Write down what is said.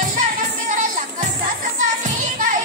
ಎಲ್ಲ ನಂಬಿದರಲ್ಲ ಕಷ್ಟ ಸುಖ.